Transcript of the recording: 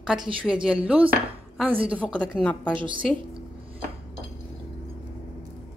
بقات لي شوية ديال اللوز غنزيدو فوق داك ال nappage aussi.